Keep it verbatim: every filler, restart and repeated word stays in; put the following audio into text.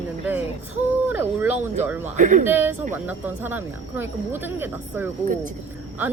있는데 서울에 올라온 지 얼마 안 돼서 만났던 사람이야. 그러니까 모든 게 낯설고 그치, 그치.